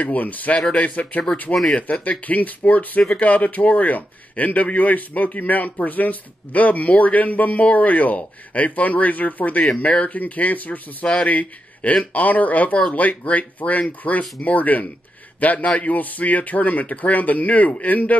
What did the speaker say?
One Saturday, September 20th at the Kingsport Civic Auditorium, NWA Smoky Mountain presents the Morgan Memorial, a fundraiser for the American Cancer Society in honor of our late great friend Chris Morgan. That night you will see a tournament to crown the new